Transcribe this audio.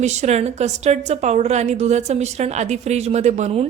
मिश्रण, कस्टर्डचं पावडर आणि दुधाचं मिश्रण आधी फ्रीजमध्ये बनवून.